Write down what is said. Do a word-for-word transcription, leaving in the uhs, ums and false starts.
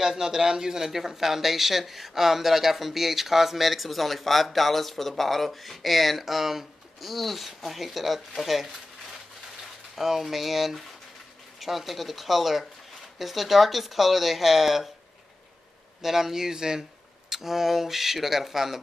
Guys know that I'm using a different foundation um, that I got from B H Cosmetics. It was only five dollars for the bottle, and um, ooh, I hate that I, okay. Oh man, I'm trying to think of the color. It's the darkest color they have that I'm using. Oh shoot, I gotta find the